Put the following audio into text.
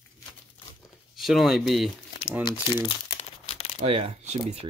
Should only be 1, 2, oh yeah, should be 3.